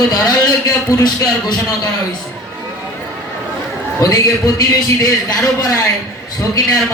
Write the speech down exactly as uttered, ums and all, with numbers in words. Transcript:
ধরার লইগা পুরস্কার ঘোষণা করা হয়েছে। ওদিকে প্রতিবেশী দেশ গারোপাড়ায় সকিনার।